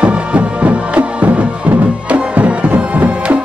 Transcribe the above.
(no speech)